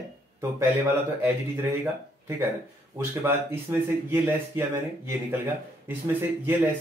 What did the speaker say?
तो पहले वाला तो as it is रहेगा, ठीक है ना। उसके बाद इसमें से ये लेस किया मैंने, ये निकल गया, इसमें से ये लेस।